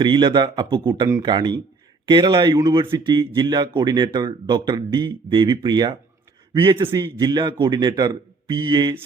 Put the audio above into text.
Sreelatha Appukuttan Kani, Kerala university ജില്ലാ coordinator doctor D Devipriya, VHSE ജില്ലാ coordinator PA.